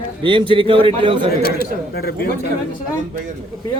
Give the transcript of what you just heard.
BMC recovery ಇಟ್ಟಿರಲ್ಲ sir.